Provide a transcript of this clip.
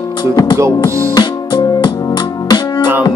To the ghost. I'm